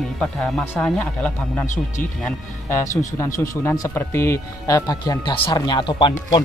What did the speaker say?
Pada masanya adalah bangunan suci dengan susunan-susunan seperti bagian dasarnya atau.